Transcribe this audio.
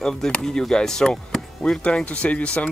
of the video, guys. So we're trying to save you some